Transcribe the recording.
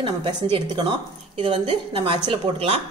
நம்ம பிசைஞ்சு எடுத்துக்கணும். இதை வந்து நம்ம அச்சில் போட்டுக்கலாம்.